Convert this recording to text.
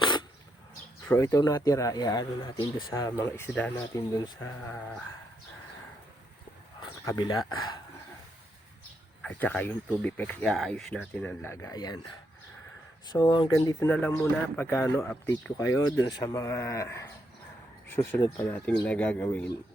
So ito natira, iaano natin doon sa mga isda natin doon sa kabila. At saka yung tubifex, iaayos natin ang lagayan. So hanggang dito na lang muna. Pagka ano, update ko kayo dun sa mga susunod pa nating nagagawin.